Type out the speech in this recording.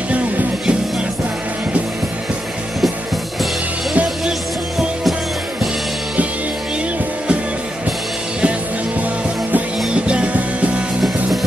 Know you my style. Let the summertime in your mind. There's no other way you down.